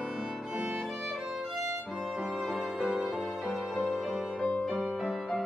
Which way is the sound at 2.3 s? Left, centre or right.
Centre.